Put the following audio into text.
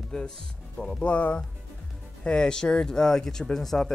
This, blah, blah, blah. Hey, I shared Get Your Business Out There.